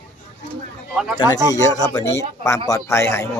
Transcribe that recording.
เจ้าหน้าที่เยอะครับวันนี้ความปลอดภัยหายห่วง